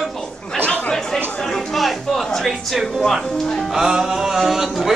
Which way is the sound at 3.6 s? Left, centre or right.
Centre.